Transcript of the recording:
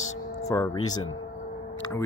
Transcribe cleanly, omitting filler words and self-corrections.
For a reason.